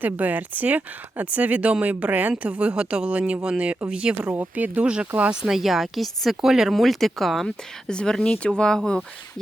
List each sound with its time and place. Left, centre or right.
0.0 s speech: right
4.3 s speech: right
5.4 s speech: centre
6.7 s speech: centre
7.4 s speech: centre